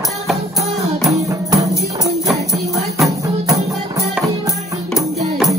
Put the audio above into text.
Abdi munjati wa.